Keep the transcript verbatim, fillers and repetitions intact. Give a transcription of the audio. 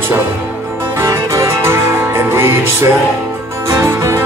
Each other. And we each said,